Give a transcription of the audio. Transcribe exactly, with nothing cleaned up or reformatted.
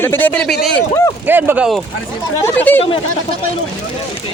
Pilipiti, pilipiti. Ganyan baga oh. Pilipiti.